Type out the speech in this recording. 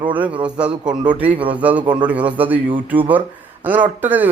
Road, Firoz Dadu Kondotty, Firoz Dadu Kondotty, Firoz Dadu YouTuber, അങ്ങനെ ഒട്ടനവധി.